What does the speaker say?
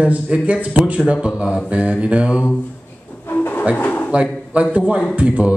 Because it gets butchered up a lot, man, you know? Like the white people.